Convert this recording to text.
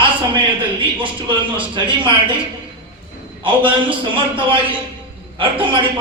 ಆ ಸಮಯದಲ್ಲಿ ವಸ್ತುಗಳನ್ನು ಸ್ಟಡಿ ಮಾಡಿ ಅವುಗಳನ್ನು ಸಮರ್ಥವಾಗಿ ಅರ್ಥ ಮಾಡಿ.